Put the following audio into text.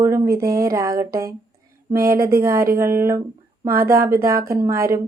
വിധേയരാകട്ടെ. മേലധികാരികളും മാതാപിതാക്കന്മാരും.